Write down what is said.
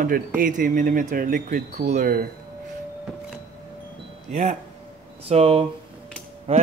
280 millimeter liquid cooler. Yeah, so right.